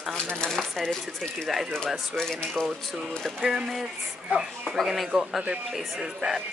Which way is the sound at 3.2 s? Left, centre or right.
Centre.